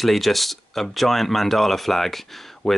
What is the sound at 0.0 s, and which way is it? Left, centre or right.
Speech, centre.